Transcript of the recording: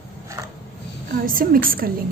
और इसे मिक्स कर लेंगे।